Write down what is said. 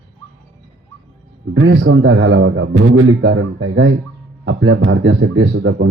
Dress कोणता घालावा का? भौगोलिक कारण काय काय आपल्या भारतीयांचे ड्रेस सुद्धा कोणता.